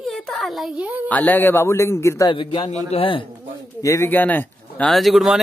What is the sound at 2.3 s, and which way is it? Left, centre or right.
Speech, left.